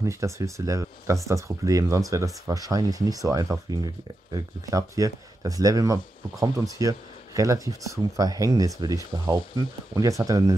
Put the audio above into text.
Nicht das höchste Level. Das ist das Problem. Sonst wäre das wahrscheinlich nicht so einfach für ihn geklappt hier. Das Level bekommt uns hier relativ zum Verhängnis, würde ich behaupten. Und jetzt hat er eine